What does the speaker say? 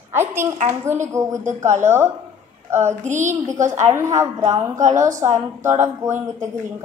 I think I'm going to go with the color green because I don't have brown color, so I'm thought of going with the green.